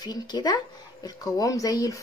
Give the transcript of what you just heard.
شايفين كده القوام زي الفل.